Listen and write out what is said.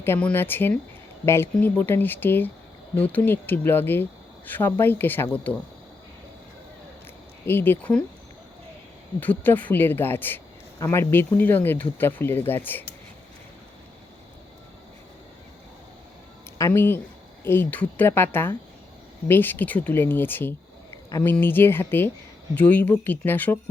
কেমন আছেন? ব্যালকনি বোটানিস্টের নতুন একটি ব্লগে সবাইকে স্বাগত। এই দেখুন ধুতরা ফুলের গাছ, আমার বেগুনি রঙের ধুতরা ফুলের গাছ। আমি এই ধুতরা পাতা বেশ কিছু তুলে নিয়েছি। আমি নিজের হাতে জৈব কীটনাশক।